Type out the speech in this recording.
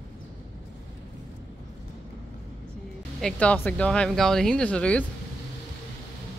Ik tocht, ik doch even gau de hynders derút.